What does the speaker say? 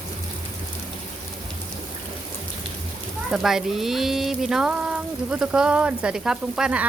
สบายดีพี่น้องทุกผู้ทุกคน สวัสดีครับลุงป้านา